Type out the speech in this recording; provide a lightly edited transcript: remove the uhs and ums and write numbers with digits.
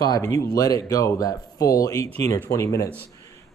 And you let it go that full 18 or 20 minutes.